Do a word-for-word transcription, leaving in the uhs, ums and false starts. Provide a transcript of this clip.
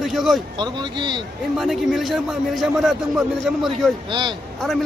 গই। খবর কি? এই মানে কি মালয়েশিয়া মালয়েশিয়া মানে একদম মালয়েশিয়া মরে গই। হ্যাঁ। আর।